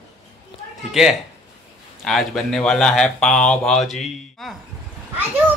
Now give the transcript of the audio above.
ठीक है, आज बनने वाला है पाव भाजी।